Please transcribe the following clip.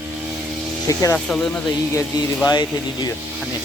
Şeker hastalığına da iyi geldiği rivayet ediliyor. Hani.